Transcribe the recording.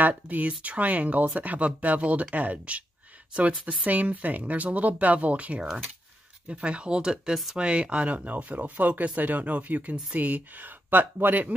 At these triangles that have a beveled edge. So it's the same thing. There's a little bevel here. If I hold it this way, I don't know if it'll focus. I don't know if you can see. But what it